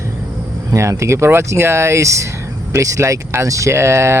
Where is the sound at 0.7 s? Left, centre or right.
Right.